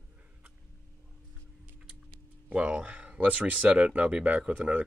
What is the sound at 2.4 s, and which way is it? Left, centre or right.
Speech, centre.